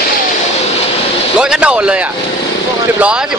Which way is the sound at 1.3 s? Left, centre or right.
Centre.